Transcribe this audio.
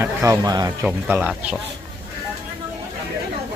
เข้ามาชมตลาดสด